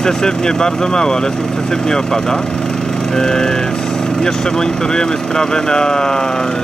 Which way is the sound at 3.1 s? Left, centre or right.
Centre.